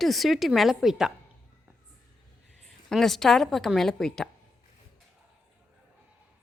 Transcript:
Sweetie மேலே போயிட்டான். அங்கே ஸ்டாரை பக்கம் மேலே போயிட்டான்.